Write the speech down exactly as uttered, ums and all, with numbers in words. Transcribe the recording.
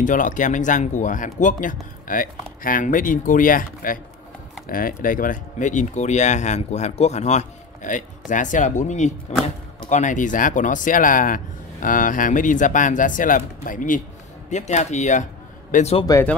Cho lọ kem đánh răng của Hàn Quốc nhá. Đấy, hàng made in Korea. Đây. Đấy, đây các bạn này, made in Korea, hàng của Hàn Quốc hẳn hoi. Đấy, giá sẽ là bốn mươi nghìn các bác nhá. Con này thì giá của nó sẽ là à, hàng made in Japan, giá sẽ là bảy mươi nghìn. Tiếp theo thì à, bên shop về cho.